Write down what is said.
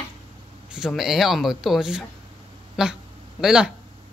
Chú cho mẹ ông bảo tôi chứ. Là, đây là.